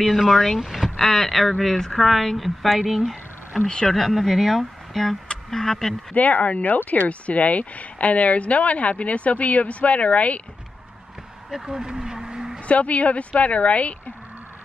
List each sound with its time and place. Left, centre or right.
0.0 s a woman's voice: centre
1.0 s a woman's voice: centre
3.6 s speech: left
3.9 s a woman's voice: centre
6.1 s speech: left
7.1 s speech: left
11.5 s a sound: centre
12.5 s speech: left